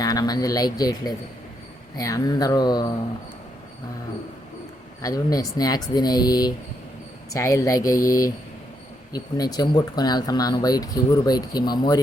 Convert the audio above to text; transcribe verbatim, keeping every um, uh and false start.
చాలా మంది లైక్ చేయట్లేదు. అందరూ అది ఉండే స్నాక్స్ తినేవి, ఛాయలు తాగేవి. ఇప్పుడు నేను చెంబుట్టుకొని వెళ్తున్నాను బయటికి, ఊరు బయటికి. మా మోరి.